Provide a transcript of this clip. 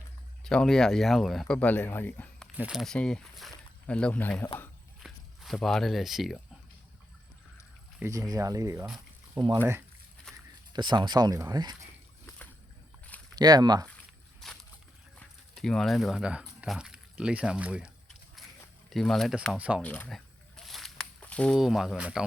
ကျောင်းလေးကအရမ်းကိုပဲပတ်ပတ်လည်တော့ကြည့်နှစ်သန့်ရှင်းရေးမလုပ်နိုင်တော့တပါးတည်းလည်းရှိတော့ဒီကျင်စရာလေးတွေပါ။ဟိုမှာလဲတဆောင်ဆောက်နေပါတယ်။ရဲအမဒီမှာလဲသူကဒါတိရစ္ဆာန်မွေးဒီမှာလဲတဆောင်ဆောက်နေပါတယ်။ဟိုးမှာဆိုရင်တော့တောင်။